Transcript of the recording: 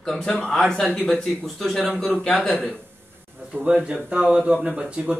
कम से कम 8 साल की बच्ची, कुछ तो शर्म करो, क्या कर रहे हो? सुबह जगता होगा तो अपने बच्चे को।